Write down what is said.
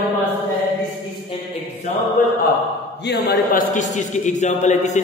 पास क्या है? This is an example of, ये हमारे पास किस चीज की एग्जांपल है? This.